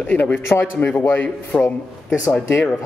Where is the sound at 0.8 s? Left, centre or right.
Left.